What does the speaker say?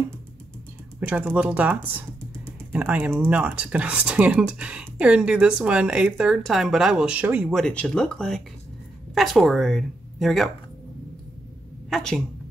which are the little dots. And I am not gonna stand here and do this one a third time, but I will show you what it should look like. Fast forward. There we go. Hatching.